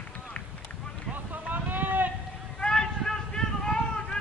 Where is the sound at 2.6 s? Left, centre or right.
Centre.